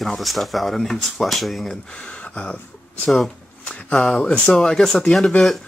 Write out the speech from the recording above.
All the stuff out, and he was flushing, and so I guess at the end of it,